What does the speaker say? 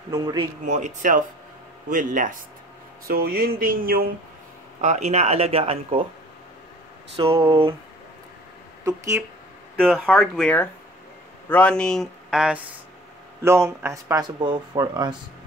Nung rig mo itself will last. So, yun din yung inaalagaan ko. So, to keep the hardware running as long as possible for us.